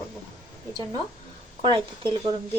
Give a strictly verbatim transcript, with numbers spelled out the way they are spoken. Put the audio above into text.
করব। এই জন্য কড়াইতে তেল গরম দিয়ে।